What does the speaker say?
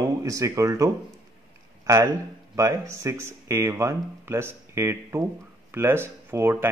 Is equal to L by 6A1 plus A2 plus 4.